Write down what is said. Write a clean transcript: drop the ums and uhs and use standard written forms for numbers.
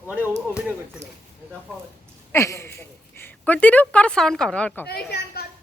মানে অভিনয় করছিলাম এটা। করতি কর, সাউন্ড কর আর কর।